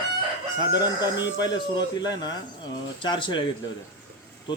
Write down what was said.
साधारणतः मी पहिल्या सुरुवातीला आहे ना 4 शेळ्या घेतल्या होत्या. तो.